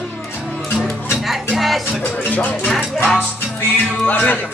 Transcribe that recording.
Not yet. Across the field.